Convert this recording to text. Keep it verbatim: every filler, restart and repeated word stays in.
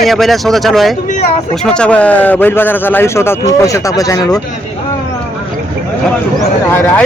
या बैलाचा सौदा चालू आहे. वसमतचा ब- बैल बाजाराचा लाईव्ह सौदा तुम्ही पाहू शकता आपल्या चॅनलवर.